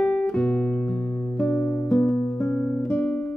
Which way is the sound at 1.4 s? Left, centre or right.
Centre.